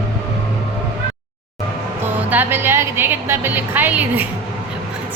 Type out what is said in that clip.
તો દાબેલી આવી ગઈ, એક એક દાબેલી ખાઈ લીધી.